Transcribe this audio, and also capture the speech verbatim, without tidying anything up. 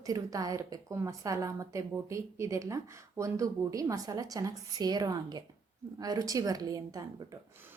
ತಿರುಗ್ತಾ ಇರಬೇಕು. ಮಸಾಲ ಮತ್ತು ಬೋಟಿ ಇದೆಲ್ಲ ಒಂದುಗೂಡಿ ಮಸಾಲ ಚೆನ್ನಾಗಿ ಸೇರೋ ಹಾಗೆ, ರುಚಿ ಬರಲಿ ಅಂತ ಅಂದ್ಬಿಟ್ಟು.